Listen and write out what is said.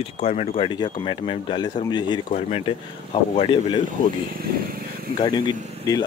Requirement गाड़ी का comment में डालें, सर मुझे यही रिक्वायरमेंट है, आपको गाड़ी अवेलेबल होगी। गाड़ियों की डील।